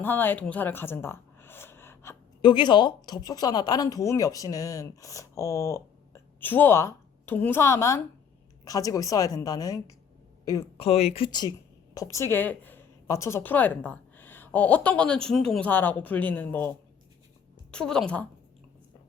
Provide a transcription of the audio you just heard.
하나의 동사를 가진다. 여기서 접속사나 다른 도움이 없이는 주어와 동사만 가지고 있어야 된다는 거의 규칙, 법칙에 맞춰서 풀어야 된다. 어떤 거는 준동사라고 불리는 뭐 to부정사.